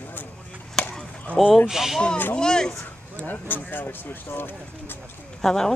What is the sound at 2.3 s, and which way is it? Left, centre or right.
Speech, centre.